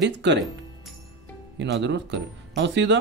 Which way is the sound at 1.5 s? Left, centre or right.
Right.